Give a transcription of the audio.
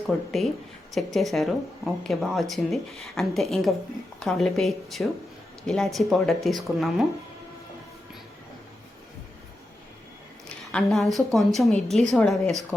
కొట్టి చెక్ చేశారు. ఓకే, బాగా వచ్చింది. అంతే, ఇంకా కలిపేయచ్చు. ఇలాచీ పౌడర్ తీసుకున్నాము. అండ్ ఆల్సో కొంచెం ఇడ్లీ సోడా వేసుకోవాలి.